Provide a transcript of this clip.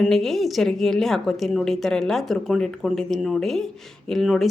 ಹಣ್ಣಿಗೆ ಚರಿಗೆಯಲ್ಲಿ ಹಾಕೋತೀನಿ ನೋಡಿ. ಈ ಥರ ಎಲ್ಲ ತುರ್ಕೊಂಡು ಇಟ್ಕೊಂಡಿದ್ದೀನಿ ನೋಡಿ. ಇಲ್ಲಿ ನೋಡಿ.